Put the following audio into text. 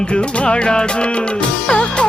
இங்கு வாழாது.